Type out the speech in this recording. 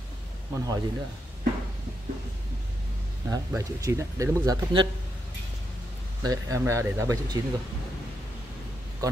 Còn hỏi gì nữa? Đấy, 7,9 triệu đấy, đấy là mức giá thấp nhất. Đây em ra để giá 7,9 triệu rồi.